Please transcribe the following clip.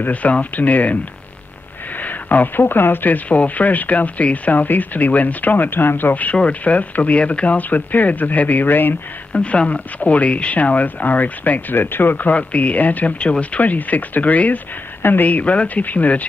This afternoon. Our forecast is for fresh, gusty southeasterly winds, strong at times offshore at first. It'll be overcast with periods of heavy rain and some squally showers are expected. At 2 o'clock, the air temperature was 26 degrees and the relative humidity